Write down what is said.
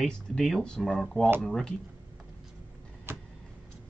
Deals, Mark Walton rookie.